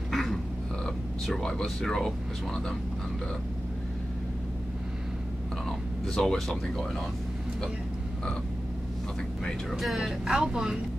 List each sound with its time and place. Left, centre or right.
0.1 s dog: centre
0.8 s speech: centre
5.7 s speech: centre
9.4 s speech: centre
9.8 s speech: centre